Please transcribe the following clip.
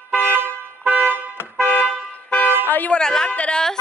Oh, you want to lock that up?